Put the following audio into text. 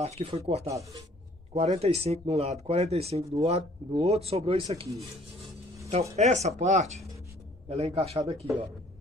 Parte que foi cortada 45 de um lado, 45 do outro, sobrou isso aqui. Então essa parte, ela é encaixada aqui, ó.